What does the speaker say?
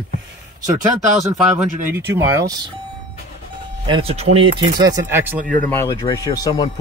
So 10,582 miles, and it's a 2018, so that's an excellent year to mileage ratio. Someone